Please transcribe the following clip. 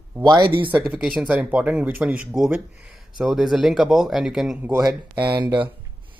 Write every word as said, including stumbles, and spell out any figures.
Why these certifications are important and which one you should go with. So there's a link above and you can go ahead and uh,